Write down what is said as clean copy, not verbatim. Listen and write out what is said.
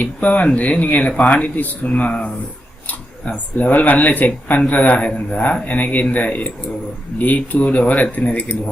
இப்போ வந்து நீங்கள் இதில் குவான்டிட்டி சும்மா லெவல் 1ல் செக் பண்ணுறதாக இருந்தால் எனக்கு இந்த D2 door எத்தனை இருக்குன்னு.